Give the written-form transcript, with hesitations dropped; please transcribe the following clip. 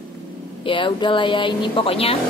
Ya udahlah ya, ini pokoknya.